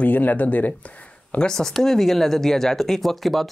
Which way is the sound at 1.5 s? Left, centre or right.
Centre.